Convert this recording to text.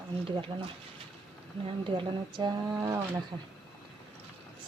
มันเดือดแล้วเนาะ น้ำเดือดแล้วนะเจ้านะคะ